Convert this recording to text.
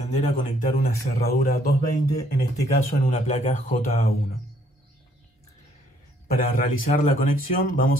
Aprender a conectar una cerradura 220, en este caso en una placa JA1. Para realizar la conexión vamos